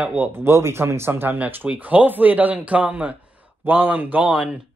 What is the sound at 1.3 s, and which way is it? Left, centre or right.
Speech, right.